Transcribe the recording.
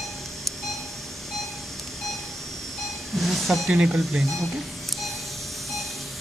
This is subtunical plane. Okay.